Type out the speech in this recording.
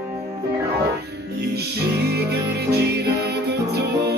Ishi.